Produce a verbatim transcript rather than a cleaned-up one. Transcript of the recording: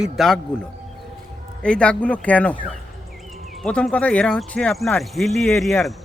এই দাগগুলো এই দাগগুলো কেন হয়? প্রথম কথা, এরা হচ্ছে আপনার হিলি এরিয়ার।